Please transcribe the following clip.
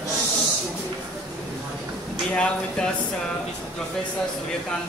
We have with us Professor Suryakant.